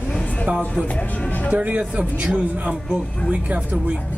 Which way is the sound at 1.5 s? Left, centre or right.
Right.